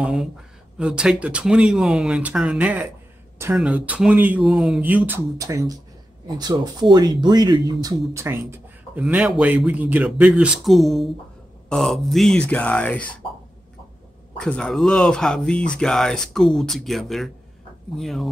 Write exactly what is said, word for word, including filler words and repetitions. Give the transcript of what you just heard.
We'll take the twenty long and turn that, turn the twenty long YouTube tank into a forty breeder YouTube tank. And that way we can get a bigger school of these guys, because I love how these guys school together. You know.